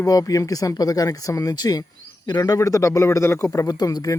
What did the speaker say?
PM Kisan పథకానికి సంబంధించి ఈ రెండో విడత డబ్బుల విడుదలకు ప్రభుత్వం గ్రీన్